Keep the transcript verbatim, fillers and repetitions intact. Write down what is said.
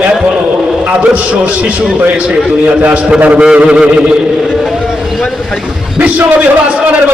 এখনো আদর্শ শিশু হয়ে সে দুনিয়াতে আসতে পারবে। বিশ্বনবী হলো আসমানের।